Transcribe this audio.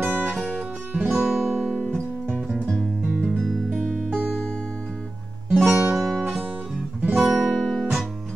(no speech)